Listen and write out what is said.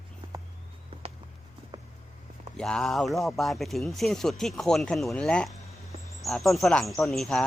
ยาวรอบบ้านไปถึงสิ้นสุดที่โคนขนุนและ ต้นฝรั่งต้นนี้ครับ